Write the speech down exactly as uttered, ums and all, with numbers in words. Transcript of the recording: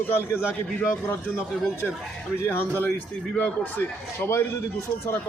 কালকে যাকে বিবাহ করার জন্য আপনি বলছেন, আমি যে হানজালার স্ত্রী বিবাহ করছি, সবাই যদি গোসল ছাড়া।